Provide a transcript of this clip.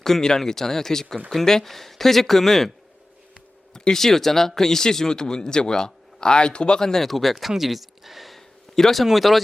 금이라는 게 있잖아요. 퇴직금. 근데 퇴직금을 일시 줬잖아. 그럼 일시 주면 또 문제 뭐야? 아, 도박한다네, 도박, 탕질. 일확천금이 떨어지.